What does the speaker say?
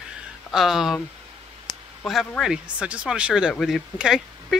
We'll have them ready. So I just want to share that with you, okay?